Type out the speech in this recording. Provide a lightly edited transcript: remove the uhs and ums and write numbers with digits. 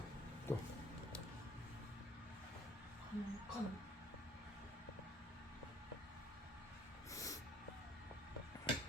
Go. Come.